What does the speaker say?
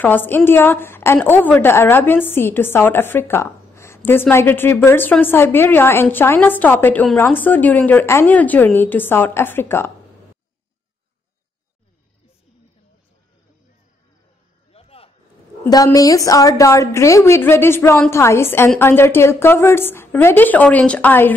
Across India and over the Arabian Sea to South Africa. These migratory birds from Siberia and China stop at Umrangso during their annual journey to South Africa. The males are dark grey with reddish-brown thighs and undertail coverts, reddish-orange eye